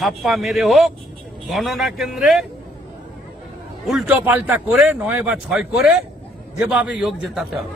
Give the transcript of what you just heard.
ধাপ্পা মেরে হোক, গণনা কেন্দ্রে উল্টো পাল্টা করে 9 বা 6 করে যেভাবে হোক জেতাতে হবে।